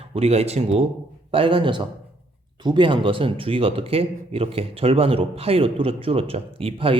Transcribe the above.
우리가 이 친구 빨간 녀석 두 배 한 것은 주기가 어떻게? 이렇게 절반으로 파이로 줄었죠. 2파이.